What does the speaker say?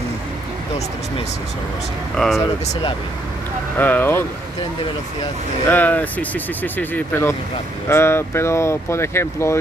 2, 3 meses o algo así. ¿Sabes lo que es el AVE? Tren de velocidad. Sí, pero, Muy rápido, pero por ejemplo,